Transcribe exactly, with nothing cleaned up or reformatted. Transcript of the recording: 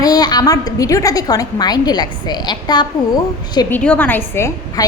মানে আমার ভিডিওটা দেখে অনেক মাইন্ডে লাগছে। একটা আপু সে ভিডিও বানাইছে ভাই।